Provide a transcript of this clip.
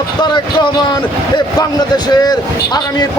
তারেক রহমান এ বাংলাদেশের আগামী।